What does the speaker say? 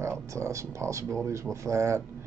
About some possibilities with that.